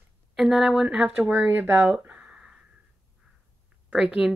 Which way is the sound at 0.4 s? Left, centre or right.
Centre.